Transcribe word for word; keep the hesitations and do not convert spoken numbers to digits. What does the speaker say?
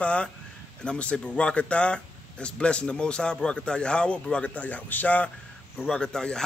And I'm going to say Barakatah. That's blessing the Most High. Barakatah Yahweh, Barakatah Yahweh Shai, Barakatah Yahweh.